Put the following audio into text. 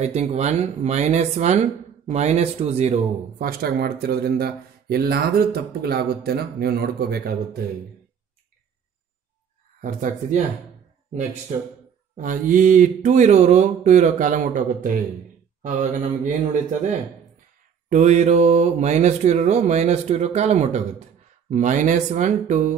I think 1 -1 -2 0. ಫಾಸ್ಟಾಗಿ ಮಾಡ್ತಿರೋದ್ರಿಂದ ಎಲ್ಲಾದರೂ ತಪ್ಪುಗಳಾಗುತ್ತೇನೋ ನೀವು ನೋಡ್ಕೋಬೇಕಾಗುತ್ತೆ. ಅರ್ಥ ಆಗ್ತಿದೆಯಾ? ನೆಕ್ಸ್ಟು ಈ ಟೂ ಇರೋರು ಟೂ ಇರೋ ಕಾಲಮ್ ಹೊಟ್ಟೋಗುತ್ತೆ. ಆವಾಗ ನಮಗೇನು ಉಳೀತದೆ? ಟೂ ಇರೋ ಮೈನಸ್ ಟು ಇರೋರು ಮೈನಸ್ ಟು ಇರೋ ಕಾಲಮ್ ಹೊಟ್ಟೋಗುತ್ತೆ. -1 2.